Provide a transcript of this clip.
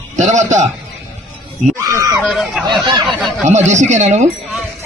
తర్వాత అమ్మ జెసికేనా నువ్వు?